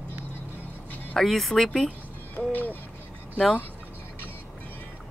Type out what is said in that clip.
Are you sleepy? No?